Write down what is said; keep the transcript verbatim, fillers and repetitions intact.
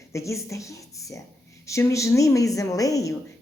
Тоді здається, що між ними і землею.